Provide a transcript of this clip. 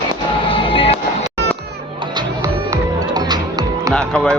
Na kaway.